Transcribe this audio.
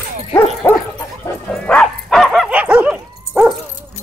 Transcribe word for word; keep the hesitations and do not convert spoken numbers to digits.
(no speech)